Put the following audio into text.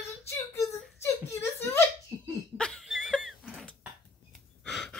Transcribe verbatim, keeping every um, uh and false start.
Because it's Chucky. This is.